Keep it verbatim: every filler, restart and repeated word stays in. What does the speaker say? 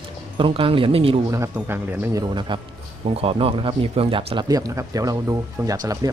ตรงกลางเหรียญไม่มีรูนะครับ ตรงกลางเหรียญไม่มีรูนะครับ วงขอบนอกนะครับ มีเฟืองหยาบสลับเรียบนะครับ เดี๋ยวเราดูเฟืองหยาบสลับเรียบ